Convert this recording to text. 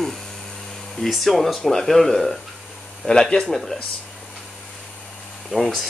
Et ici, on a ce qu'on appelle la pièce maîtresse. Donc,